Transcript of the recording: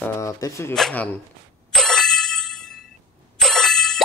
Tiếp xúc trưởng thành.